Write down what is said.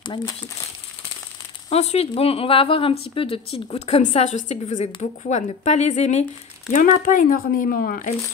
Magnifique. Ensuite, bon, on va avoir un petit peu de petites gouttes comme ça. Je sais que vous êtes beaucoup à ne pas les aimer. Il n'y en a pas énormément, hein. Elles